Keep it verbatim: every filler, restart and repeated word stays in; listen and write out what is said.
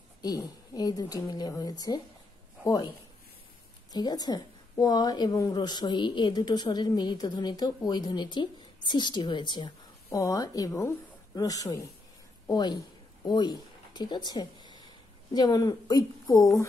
ই, এই দুটি মিলে হয়েছে ওই। ঠিক আছে, অ এবং হ্রস্ব ই এই দুটো স্বরের মিলিত ধ্বনিতে ওই ধ্বনিটি সৃষ্টি হয়েছে, অ এবং হ্রস্ব ই, ওই, ওই। ঠিক আছে, যেমন ঐক্য।